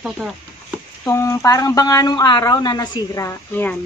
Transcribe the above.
Ito. Itong parang banga nung araw na nasira. Ayan.